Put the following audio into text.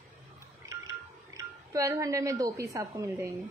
1200 में 2 पीस आपको मिल जाएंगे।